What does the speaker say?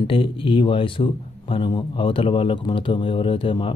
అంటే ఈ వాయిస్ మనము అవతల వాళ్ళకు మనతో ఎవరైతే.